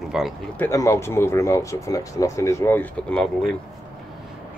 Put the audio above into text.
Van. You can pick them motor mover remotes up for next to nothing as well. You just put the model in.